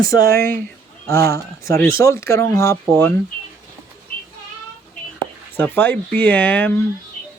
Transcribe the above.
Sa result karong hapon sa 5 PM.